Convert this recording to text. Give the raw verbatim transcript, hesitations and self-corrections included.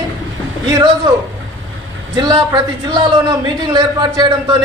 ఈరోజు జిల్లా ప్రతి జిల్లాలోనూ మీటింగ్లు ఏర్పాటు చేయడంతో.